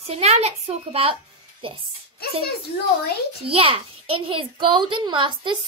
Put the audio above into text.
So now let's talk about this. This is Lloyd. Yeah, in his Golden Master.